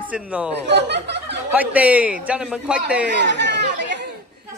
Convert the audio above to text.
心哦，快点，叫你们快点。